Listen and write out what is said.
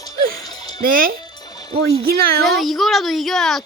네. 이기나요? 그래도 이거라도 이겨야.